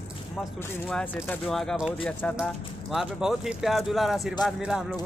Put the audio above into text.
मस्त शूटिंग हुआ है, सेटअप भी वहाँ का बहुत ही अच्छा था। वहाँ पे बहुत ही प्यार दुलार आशीर्वाद मिला हम लोगों।